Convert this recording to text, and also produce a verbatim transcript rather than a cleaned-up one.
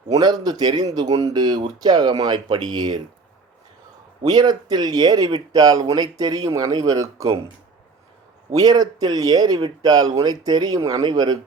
உணர்ந்து தெரிந்து கொண்டு உற்சாகமாய்ப் படியேறு. உயரத்தில் ஏறிவிட்டால் உனைத் தெரியும் அனைவருக்கும். உயரத்தில் ஏறிவிட்டால் உனைத் தெரியும் அனைவருக்கும்.